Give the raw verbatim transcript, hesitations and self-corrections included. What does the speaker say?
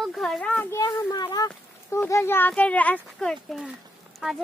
घर आ गया हमारा, तो उधर जाकर रेस्ट करते हैं। आज।